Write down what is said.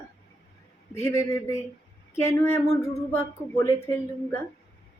ভেবে ভেবে কেন এমন রূঢ় বাক্য বলে ফেললুম গা?